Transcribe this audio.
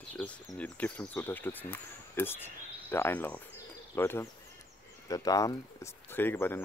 Ist, um die Entgiftung zu unterstützen, ist der Einlauf. Leute, der Darm ist träge bei den